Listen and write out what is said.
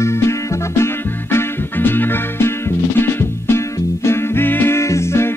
¿Quién dice?